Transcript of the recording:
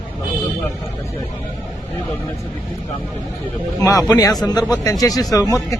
लवकर प्रार्थना कशी आहे हे बघण्याचं देखील काम त्यांनी केलं पाहिजे. मग आपण या संदर्भात त्यांच्याशी सहमत?